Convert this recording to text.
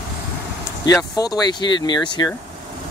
You have fold-away heated mirrors here.